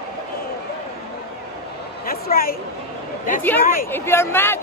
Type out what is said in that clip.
That's right. That's right. If you're mad,